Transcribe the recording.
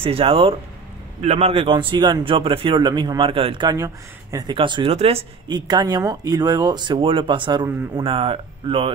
Sellador, la marca que consigan, yo prefiero la misma marca del caño, en este caso Hydro 3, y cáñamo, y luego se vuelve a pasar.